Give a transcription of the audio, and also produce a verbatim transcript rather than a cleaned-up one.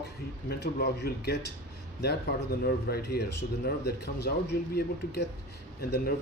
Mental block, you'll get that part of the nerve right here. So the nerve that comes out, you'll be able to get, and the nerve